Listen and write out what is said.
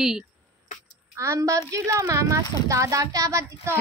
আমি ভাবছিলাম আমার সব দাদাকে আবার দিতে।